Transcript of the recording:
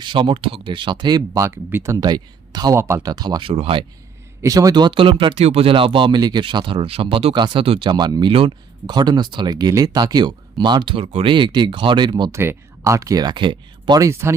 সমর্থকদের সাথে বাক বিতণ্ডায় ধাওয়া পাল্টা ধাওয়া শুরু হয়। এ সময় দোয়াত কলম প্রার্থী উপজেলা আওয়ামী লীগের সাধারণ সম্পাদক আসাদুজ্জামান মিলন ঘটনাস্থলে গেলে তাকেও মারধর করে একটি ঘরের মধ্যে আটকে রাখে। পরে স্থানীয়